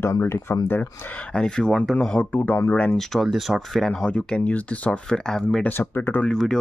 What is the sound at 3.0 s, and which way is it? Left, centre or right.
Speech, centre.